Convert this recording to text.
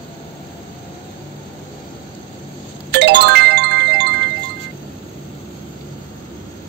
(no speech)